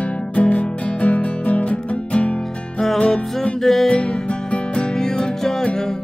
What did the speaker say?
I hope someday you'll join us.